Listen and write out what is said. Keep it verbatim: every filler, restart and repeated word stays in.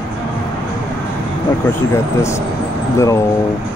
Of course, you got this little